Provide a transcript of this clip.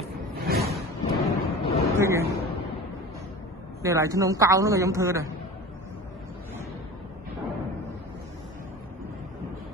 ឃើញទេនេះឡើយក្នុងកោងហ្នឹងក៏ខ្ញុំធ្វើដែរ។